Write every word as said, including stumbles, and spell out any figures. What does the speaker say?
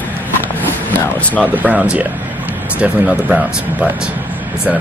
Now, it's not the Browns yet. It's definitely not the Browns, but it's N F